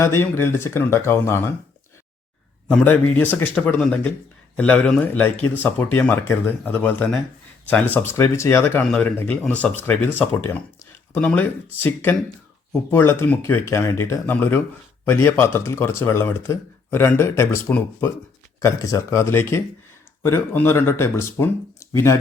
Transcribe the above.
ആദ്യം grilled chicken ഉണ്ടാക്കാവുന്നതാണ്. നമ്മുടെ വീഡിയോസൊക്കെ ഇഷ്ടപ്പെടുന്നുണ്ടെങ്കിൽ എല്ലാവരും ഒന്ന് ലൈക്ക് ചെയ്ത് സപ്പോർട്ട് ചെയ്യാൻ മറക്കരുത്. അതുപോലെ തന്നെ ചാനൽ സബ്സ്ക്രൈബ് ചെയ്യാതെ കാണുന്നവരുണ്ടെങ്കിൽ ഒന്ന് സബ്സ്ക്രൈബ് ചെയ്ത് സപ്പോർട്ട് ചെയ്യണം. അപ്പോൾ നമ്മൾ ചിക്കൻ ഉപ്പ് വെള്ളത്തിൽ മുക്കി വയ്ക്കാൻ വേണ്ടിയിട്ട് നമ്മളൊരു വലിയ പാത്രത്തിൽ കുറച്ച് വെള്ളമെടുത്ത് ഒരു 2 ടേബിൾ സ്പൂൺ ഉപ്പ് കലക്കി ചേർക്കുക. അതിലേക്ക് ഒരു 1-2 ടേബിൾ സ്പൂൺ വിനാഗിരി.